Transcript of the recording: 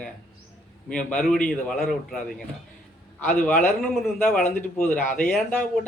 மறுபடியும் இதை வளர விட்டுறாதீங்கண்ணா. அது வளரணும்னு இருந்தால் வளர்ந்துட்டு போகுதுடா, அதை ஏன்டா போட்டு.